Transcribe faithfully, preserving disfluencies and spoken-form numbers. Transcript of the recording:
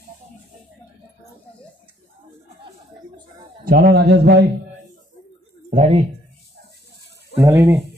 ચાલો રાજેશભાઈ, રેડી? નલિની.